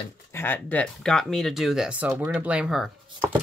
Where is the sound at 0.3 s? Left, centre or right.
Left.